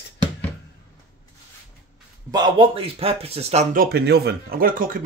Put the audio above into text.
But I want these peppers to stand up in the oven. I'm going to cook them